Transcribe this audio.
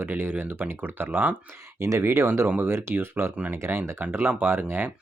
Delivery வந்து பண்ணி கொடுத்துடலாம். இந்த வீடியோ வந்து ரொம்ப பேருக்கு யூஸ்ஃபுல்லாக இருக்கும்னு நினைக்கிறேன். இந்த கன்றுலாம் பாருங்கள்.